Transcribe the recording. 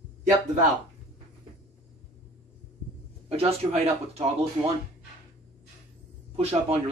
Yep, the valve. Adjust your height up with the toggle if you want. Push up on your